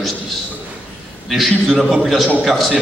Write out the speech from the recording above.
Justice. Les chiffres de la population carcérale.